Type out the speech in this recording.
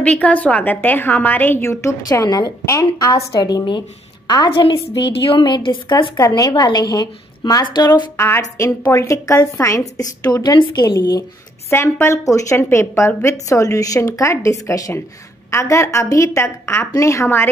सभी का स्वागत है हमारे YouTube channel NR study में। आज हम इस वीडियो में डिस्कस करने वाले हैं master of arts in political science students के लिए sample question paper with solution का डिस्कशन। अगर अभी तक आपने हमारे